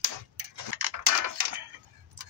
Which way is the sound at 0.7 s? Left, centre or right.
Right.